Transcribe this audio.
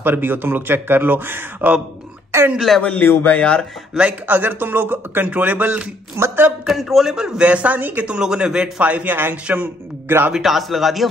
पर भी हो, तुम लोग चेक कर लो। And level lube है यार। लाइक अगर तुम लोग कंट्रोलेबल, मतलब कंट्रोलेबल वैसा नहीं कि तुम लोगों ने वेट 5 या एंगस्ट्रम ग्राविटास लगा दिया,